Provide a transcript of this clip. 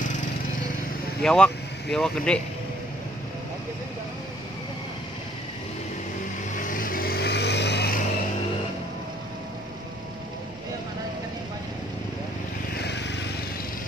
Biawak, biawak gede.